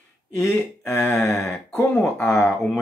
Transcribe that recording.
E como o